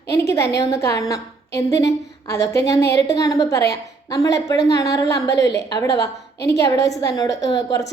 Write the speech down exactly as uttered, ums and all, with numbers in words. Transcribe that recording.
എനിക്ക് തന്നെ ഒന്ന് കാണണം. എന്തിന്? അതൊക്കെ ഞാൻ നേരിട്ട് കാണുമ്പോൾ പറയാം. നമ്മളെപ്പോഴും കാണാറുള്ള അമ്പലമില്ലേ, അവിടെ വാ. എനിക്ക് അവിടെ വെച്ച് തന്നോട് കുറച്ച്.